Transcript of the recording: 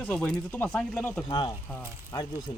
बहिणीचं तुम्हाला सांगितलं नव्हतं का? हा. हा. 8 दिवसांनी.